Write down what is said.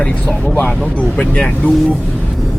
ลีก2เมื่อวานต้องดูเป็นไงดู